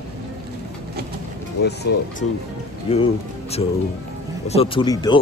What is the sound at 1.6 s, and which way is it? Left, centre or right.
Speech, left.